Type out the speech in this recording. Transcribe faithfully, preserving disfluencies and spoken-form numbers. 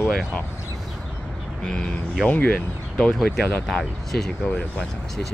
位哈，嗯，永远都会钓到大鱼。谢谢各位的观赏，谢谢。